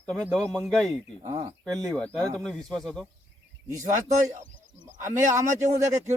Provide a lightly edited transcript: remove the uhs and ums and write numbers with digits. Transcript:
તમે દવા મંગાવી હતી પહેલી વાર, ત્યારે તમને વિશ્વાસ હતો? વિશ્વાસ તો અમે આમાં કેવું છે કે.